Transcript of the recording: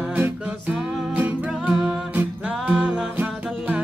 Goes on, la la.